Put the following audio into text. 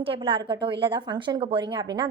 டேபிளாக இருக்கட்டும், இல்லை ஏதாவது ஃபங்க்ஷனுக்கு போகிறீங்க அப்படின்னா.